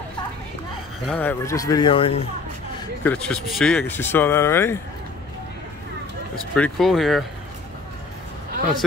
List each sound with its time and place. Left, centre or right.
1.0 s speech: centre
3.0 s speech: centre
6.5 s speech: centre